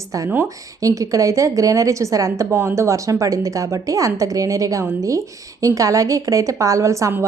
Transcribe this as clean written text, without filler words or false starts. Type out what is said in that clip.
చూపిస్తాను. ఇంక ఇక్కడైతే గ్రీనరీ చూసారు ఎంత బాగుందో, వర్షం పడింది కాబట్టి అంత గ్రీనరీగా ఉంది. ఇంకా అలాగే ఇక్కడైతే పాల్వలస అమ్మవారి.